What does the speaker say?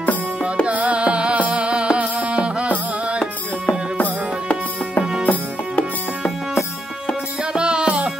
বাজায় প্রেমের বাঁশি। শুনিয়ারা।